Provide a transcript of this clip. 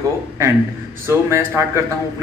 को एंड। सो मैं स्टार्ट करता हूँ।